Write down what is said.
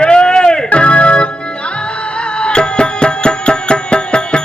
ஏய்!